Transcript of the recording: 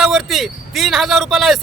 वरती 3000 रुपयाला.